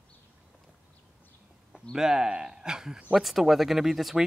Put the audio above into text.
Blah. What's the weather gonna be this week?